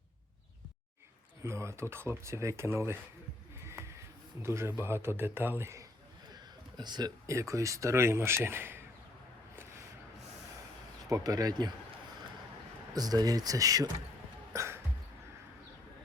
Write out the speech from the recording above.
Ну а тут хлопці викинули дуже багато деталей з якоїсь старої машини. Попередньо здається, що.